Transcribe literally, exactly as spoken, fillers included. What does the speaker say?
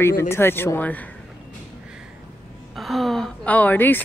Even touch one. Oh, oh, are these?